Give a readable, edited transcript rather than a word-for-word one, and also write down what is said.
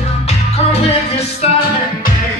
Come with your style and